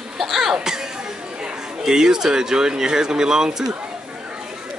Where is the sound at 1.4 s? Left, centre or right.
Centre.